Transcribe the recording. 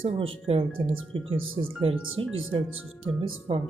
Hoş geldiniz. Bugün sizler için güzel çiftimiz var.